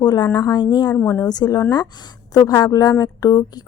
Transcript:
ফুল আনা হয়নি আর মনেও ছিল না। তো ভাবলাম একটু কি।